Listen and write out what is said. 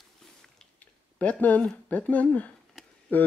Batman, Batman.